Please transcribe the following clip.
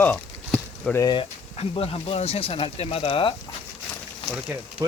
요래 한 번 한 번 생산할 때마다 이렇게.